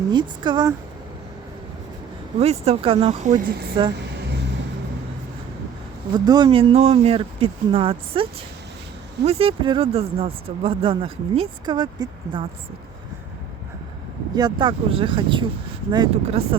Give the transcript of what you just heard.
Хмельницкого. Выставка находится в доме номер 15. Музей природознавства Богдана Хмельницкого, 15. Я так уже хочу на эту красоту.